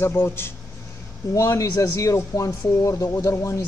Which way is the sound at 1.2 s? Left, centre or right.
Left.